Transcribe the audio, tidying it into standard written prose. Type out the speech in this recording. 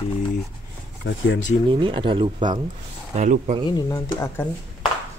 Di bagian sini ini ada lubang. Nah, lubang ini nanti akan